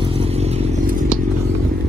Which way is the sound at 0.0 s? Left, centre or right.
Centre.